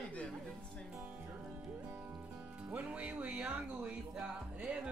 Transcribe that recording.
You did. We did the same shirt. When we were younger, we thought.